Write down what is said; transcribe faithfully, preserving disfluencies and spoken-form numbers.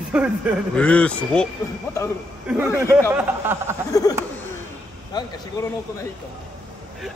えー、すごっ。またうん。いいかも。なんか日頃の行いいかも。